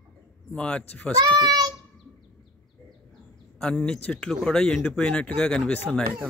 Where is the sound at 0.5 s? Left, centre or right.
Centre.